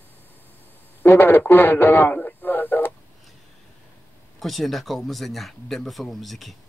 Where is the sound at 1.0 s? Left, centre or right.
Left.